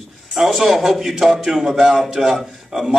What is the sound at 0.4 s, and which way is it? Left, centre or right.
A man's voice, centre.